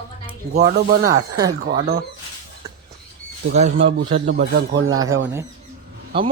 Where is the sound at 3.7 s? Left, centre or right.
Right.